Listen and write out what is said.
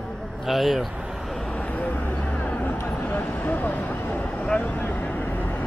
Այո։